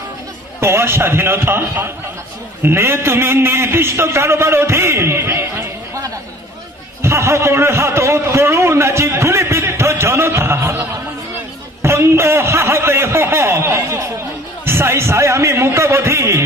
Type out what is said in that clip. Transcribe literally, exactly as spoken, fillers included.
কোৱা স্বাধীনতা নে তুমি নিৰ্দিষ্ট কাৰোবাৰ অধীন? শাসকৰ হাতত কৰুণ আজি গুলীবিদ্ধ জনতা, ভণ্ড শাসকে শোষক চাই চাই আমি মূকবধিৰ।